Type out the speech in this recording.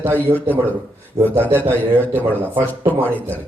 ತಾಯಿ ಯೋಚನೆ ಮಾಡೋರು. ಇವತ್ತು ತಂದೆ ತಾಯಿ ಯೋಚನೆ ಮಾಡಲ್ಲ, ಫಸ್ಟ್ ಮಾಡಿದ್ದಾರೆ.